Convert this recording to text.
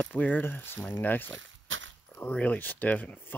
Weird, so my neck's like really stiff and it